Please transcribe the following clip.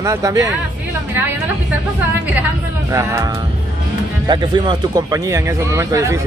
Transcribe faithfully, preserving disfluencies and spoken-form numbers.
También. Ah, sí, lo miraba. Yo en el hospital pasaba mirándolo. Ajá. O sea que fuimos tu compañía en esos momentos difíciles.